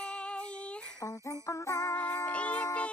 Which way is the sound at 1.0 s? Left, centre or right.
Left.